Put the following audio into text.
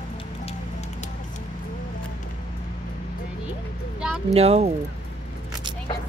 Ready? Down. No. Angus.